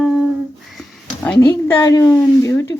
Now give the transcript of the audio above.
অনেক দারুণ, বিউটিফুল।